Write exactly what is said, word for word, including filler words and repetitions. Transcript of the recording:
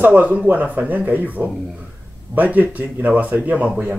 Sasa wazungu wanafanyanga hivyo, Mm. budgeting inawasaidia mambo ya.